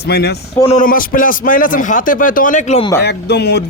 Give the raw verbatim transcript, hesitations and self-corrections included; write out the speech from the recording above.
Minus. পনেরো মাস plus minus, এবং হাতে পায়ে তো অনেক লম্বা। একদম।